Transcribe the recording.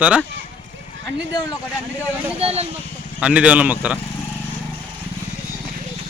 మొక్కుతారా? అన్ని దేవుళ్ళు ఒకటే, అన్ని దేవుళ్ళు. అన్ని దేవుళ్ళు మొక్కుతారా?